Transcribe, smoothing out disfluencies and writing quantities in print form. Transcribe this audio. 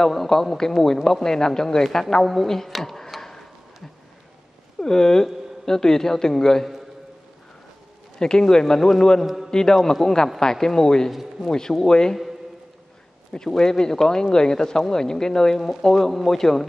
Đâu nó có một cái mùi nó bốc lên làm cho người khác đau mũi. Ừ, nó tùy theo từng người. Thì cái người mà luôn luôn đi đâu mà cũng gặp phải cái mùi xú uế. Xú uế, ví dụ có cái người người ta sống ở những cái nơi môi trường.